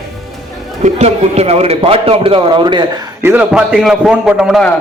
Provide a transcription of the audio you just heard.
குற்றம் குற்றம். அவருடைய பாட்டும் அப்படிதான் வரும். அவருடைய இதுல பாத்தீங்களா, போன் பண்ணோம்னா.